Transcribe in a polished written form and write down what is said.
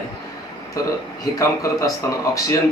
तर हे काम करत असताना ऑक्सिजन.